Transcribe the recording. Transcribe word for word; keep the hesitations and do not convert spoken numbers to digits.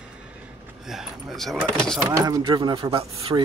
Yeah, let's have a look. So I haven't driven her for about three